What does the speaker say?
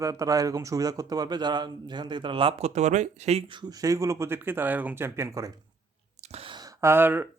তারা এরকম সুবিধা করতে পারবে, যেখান থেকে তারা লাভ করতে পারবে, সেইগুলো প্রজেক্টকে তারা এরকম চ্যাম্পিয়ন করে। আর